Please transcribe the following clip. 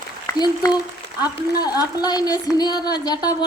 কিন্তু আপনার আপলাইনে সিনিয়ররা যেটা।